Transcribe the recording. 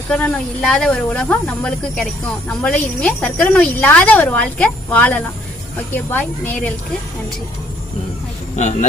சர்க்கரை நோய் இல்லாத ஒரு உலகம் நம்மளுக்கும் கிடைக்கும். நம்மளும் இனிமே சர்க்கரை நோய் இல்லாத ஒரு வாழ்க்கை வாழலாம். ஓகே, பாய். நேயர்களுக்கு நன்றி.